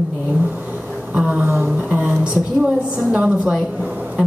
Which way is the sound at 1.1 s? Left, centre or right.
Right.